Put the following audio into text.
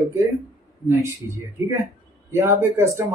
Okay next कीजिए, ठीक है। यहाँ पे कस्टम।